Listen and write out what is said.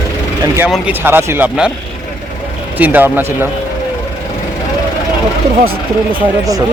কেমন কি ছাড়া ছিল আপনার চিন্তা ভাবনা ছিল? 70-75 হলে ছাড়া।